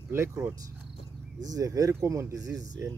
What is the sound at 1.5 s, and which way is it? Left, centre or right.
Speech, right.